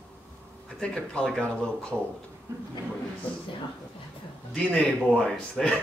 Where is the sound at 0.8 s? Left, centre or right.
Centre.